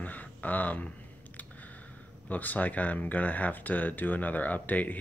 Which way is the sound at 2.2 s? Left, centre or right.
Left.